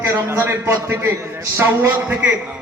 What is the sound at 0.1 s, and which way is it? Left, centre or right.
A man's voice, right.